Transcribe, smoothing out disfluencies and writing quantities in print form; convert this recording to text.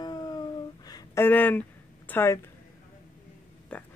And then type that.